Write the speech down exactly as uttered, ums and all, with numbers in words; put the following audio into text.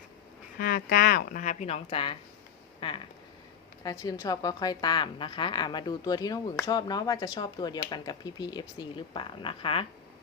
ห้าเก้า นะคะ พี่น้องจ๋า อ่า ถ้าชื่นชอบก็ค่อยตามนะคะอ่ามาดูตัวที่น้องหวึงชอบเนาะว่าจะชอบตัวเดียวกันกับ พี พี เอฟ ซี หรือเปล่านะคะ